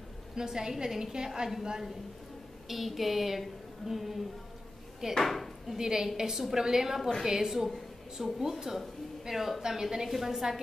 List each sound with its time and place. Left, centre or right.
0.4 s a woman's voice: centre
2.7 s speech: centre
5.8 s a woman's voice: centre
6.3 s a woman's voice: centre
10.0 s speech: centre